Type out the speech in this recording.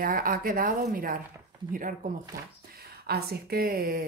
Ha quedado, mirar, mirar cómo está. Así es que.